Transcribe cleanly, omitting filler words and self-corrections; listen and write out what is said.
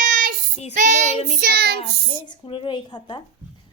স্কুলে এরমই খাতা আছে, স্কুলেরও এই খাতা।